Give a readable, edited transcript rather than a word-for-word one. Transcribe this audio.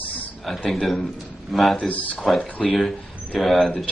I think the math is quite clear. The